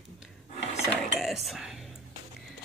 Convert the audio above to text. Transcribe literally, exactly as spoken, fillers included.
Sorry guys.